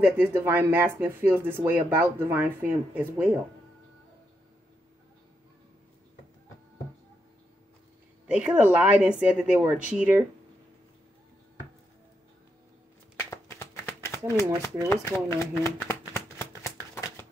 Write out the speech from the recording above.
That this divine masculine feels this way about divine femme as well. They could have lied and said that they were a cheater. Tell me more, Spirit. What's going on here?